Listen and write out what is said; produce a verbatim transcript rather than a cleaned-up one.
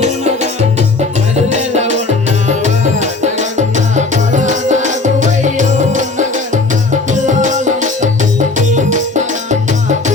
నగన్న. మల్లెల ఉన్నావా నగన్న, కొల నాగువయ్యో నగన్న. పిల్లలంతా కూడి నగన్న.